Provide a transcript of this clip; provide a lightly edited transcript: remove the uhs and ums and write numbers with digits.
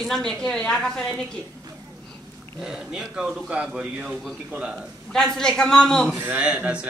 Na mĩaka ĩyo ya gabere nĩkĩ? Niĩ kaũndũ kangorire ũguo ngĩkora. Dance like a mamo. Dance.